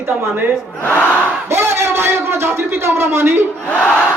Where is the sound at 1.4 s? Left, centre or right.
Right.